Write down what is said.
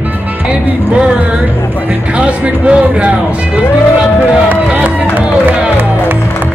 Andy Bird and Cosmic Roadhouse. Let's give it up for them. Cosmic Roadhouse.